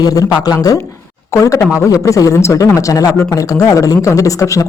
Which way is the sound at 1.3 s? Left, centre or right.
Left.